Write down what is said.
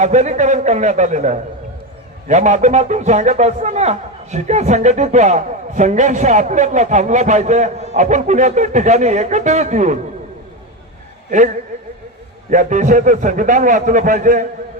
बाजारीकरण करण्यात आलेलं आहे. या माध्यमातून सांगत असताना शिका संघटित व्हा, संघर्ष आपल्यातला थांबला पाहिजे. आपण कुण्या ठिकाणी एकत्रित येऊन एक या देशाचं संविधान वाचलं पाहिजे.